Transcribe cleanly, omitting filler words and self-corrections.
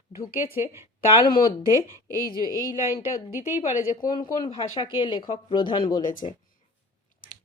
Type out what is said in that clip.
ঢুকেছে, তার মধ্যে এই যে এই লাইনটা দিতেই পারে যে কোন কোন ভাষাকে লেখক প্রধান বলেছে।